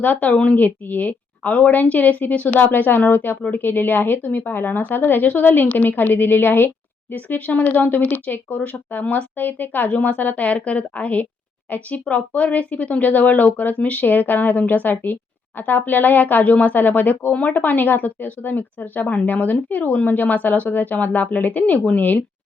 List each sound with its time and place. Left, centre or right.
0.0 s speech: left
7.1 s speech: left